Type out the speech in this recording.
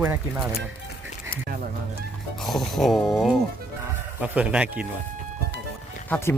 ล้วยน่ากินมากเลยมัน อร่อยมากเลย โอ้โห มะเฟืองน่ากินว่ะ ทับทิม